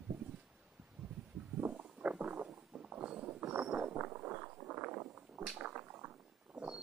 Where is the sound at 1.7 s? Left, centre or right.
Centre.